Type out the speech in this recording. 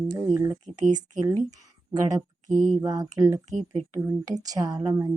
ఇళ్ళకి తీసుకెళ్ళి గడపకి వాకిళ్ళకి పెట్టుకుంటే చాలా మంచిది.